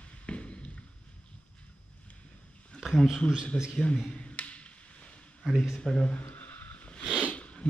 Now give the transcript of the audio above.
Après en dessous, je sais pas ce qu'il y a, mais allez, c'est pas grave.